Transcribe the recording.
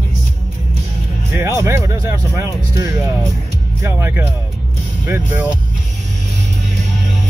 Yeah, Alabama does have some mountains too. Kind of like Bentonville.